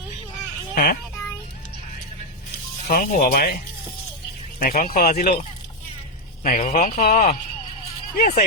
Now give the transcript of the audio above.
ฮะ คล้องหัวไว้ ไหนคล้องคอสิลูก ไหนคล้องคอ เนี่ยใส่